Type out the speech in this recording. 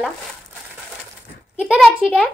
कितने बेडशीट है?